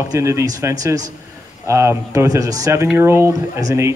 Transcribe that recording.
Into these fences, both as a 7-year-old, as an